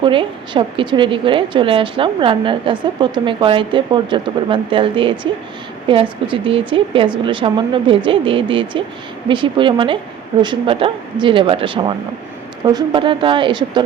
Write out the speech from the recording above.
করে সব কিছু রেডি করে চলে আসলাম রান্নার কাছে। প্রথমে কড়াইতে পর্যাপ্ত পরিমাণ তেল দিয়েছি, পেঁয়াজ কুচি দিয়েছি, পেঁয়াজগুলো সামান্য ভেজে দিয়ে দিয়েছি বেশি পরিমাণে রসুন বাটা, জিরে বাটা সামান্য। রসুন বাটাটা এসব।